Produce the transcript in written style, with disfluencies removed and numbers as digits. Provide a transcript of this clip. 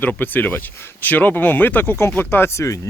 Гідропідсилювач. Чи робимо ми таку комплектацію?